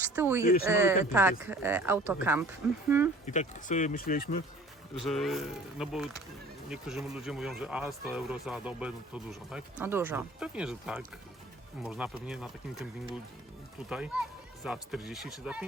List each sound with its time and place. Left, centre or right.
0.0 s speech: centre
3.2 s speech: left
4.9 s speech: centre